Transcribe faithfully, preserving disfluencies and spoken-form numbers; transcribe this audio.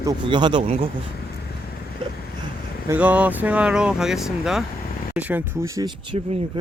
또 구경하다 오는 거고. 이거 수행하러 가겠습니다. 시간 두 시 십칠 분이고요.